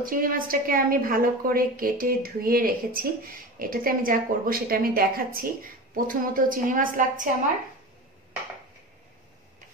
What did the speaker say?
চিংড়ি মাছটাকে আমি ভালো করে কেটে ধুয়ে রেখেছি। এটাতে আমি যা করব সেটা আমি দেখাচ্ছি। প্রথমত চিংড়ি মাছ লাগছে আমার।